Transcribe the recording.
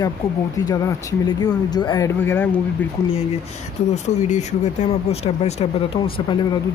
आपको बहुत ही ज़्यादा अच्छी मिलेगी और जो ऐड वगैरह है वो भी बिल्कुल नहीं आएंगे। तो दोस्तों वीडियो शुरू करते हैं, मैं आपको step by step बताता हूँ। उससे पहले बता दूँ।